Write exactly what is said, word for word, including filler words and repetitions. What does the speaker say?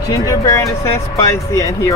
Ginger beer and it says spicy, and he